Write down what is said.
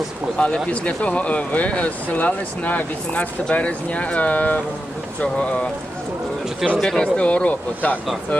Але після того ви ссилались на 18 березня цього 14 року. Так.